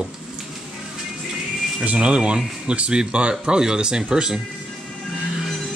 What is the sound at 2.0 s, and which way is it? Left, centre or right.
Speech, right.